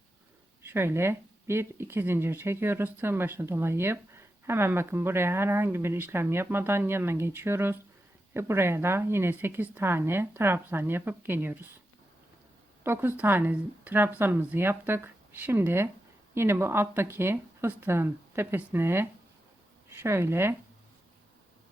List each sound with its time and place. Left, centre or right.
0.6 s speech: centre
12.8 s speech: centre